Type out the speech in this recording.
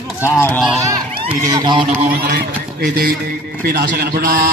Foul. 88 down nagmamadali. 88. Pinasa ka number 9.